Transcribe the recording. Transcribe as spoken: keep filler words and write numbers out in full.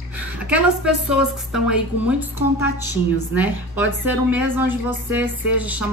Aquelas pessoas que estão aí com muitos contatinhos, né? Pode ser um mês onde você seja chamado.